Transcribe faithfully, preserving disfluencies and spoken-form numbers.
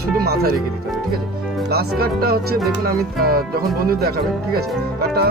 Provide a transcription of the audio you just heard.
শুধু মাথায় রেখে দিতে হবে, ঠিক আছে। লাস্ট কার্ডটা হচ্ছে, দেখুন আমি যখন বন্ধু দেখাবে, ঠিক আছে, কার্ডটা।